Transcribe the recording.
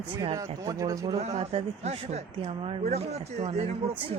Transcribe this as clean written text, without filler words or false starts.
আর এত বড় বড় পাতা দেখে সত্যি আমার মানে এত আনন্দ হচ্ছিল।